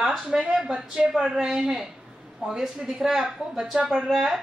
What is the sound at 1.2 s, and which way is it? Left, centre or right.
A woman's voice, centre.